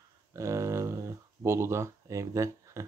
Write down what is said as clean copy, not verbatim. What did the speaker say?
Bolu'da evde.